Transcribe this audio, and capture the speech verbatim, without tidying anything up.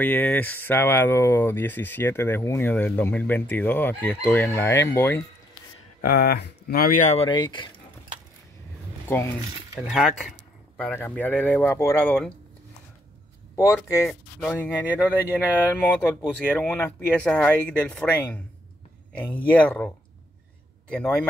Hoy es sábado diecisiete de junio del dos mil veintidós. Aquí estoy en la Envoy. Uh, no había break con el jack para cambiar el evaporador, porque los ingenieros de General Motors pusieron unas piezas ahí del frame en hierro que no hay.